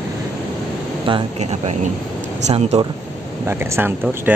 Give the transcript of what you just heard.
Pakai apa ini? Santur, pakai santur.